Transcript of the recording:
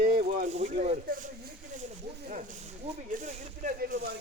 அங்கே போய் பூமி எதிர இருக்குன்னே தெரியல.